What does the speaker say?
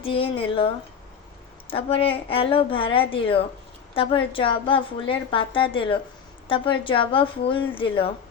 দিয়ে নিল, তারপরে অ্যালোভেরা দিল, তারপরে জবা ফুলের পাতা দিল, তারপর জবা ফুল দিল।